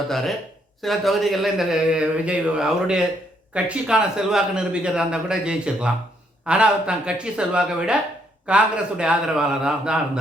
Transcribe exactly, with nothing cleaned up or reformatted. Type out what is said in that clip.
தோத்தார். சில தொகுதிகளில் இந்த விஜய் அவருடைய கட்சிக்கான செல்வாக்கு நிரூபிக்கிறதா இருந்தால் கூட ஜெயிச்சிருக்கலாம். ஆனால் அவர் தன் கட்சி செல்வாக்கை விட காங்கிரஸுடைய ஆதரவாளராக தான் இருந்தார்.